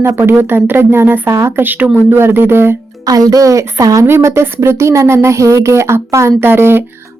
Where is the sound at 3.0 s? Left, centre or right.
Right.